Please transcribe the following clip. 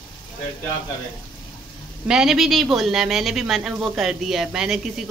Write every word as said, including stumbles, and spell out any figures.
फिर क्या करें? मैंने भी नहीं बोलना है, मैंने भी मन वो कर दिया है, मैंने किसी को।